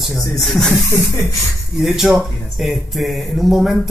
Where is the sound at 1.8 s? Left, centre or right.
Centre.